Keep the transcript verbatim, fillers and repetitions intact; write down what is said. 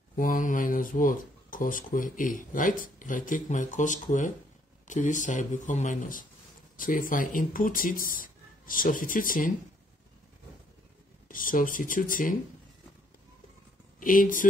one minus what? Cos square A, right? If I take my cos square to this side, become minus. So if I input it, substituting, substituting into